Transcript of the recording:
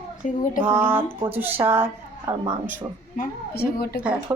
ভাত, কচুর শাক আর মাংস। হ্যাঁ।